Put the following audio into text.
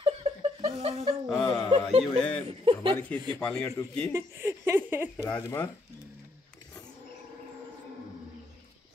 हाँ, ये है हमारे खेत की पालियां टुपकी राजमा।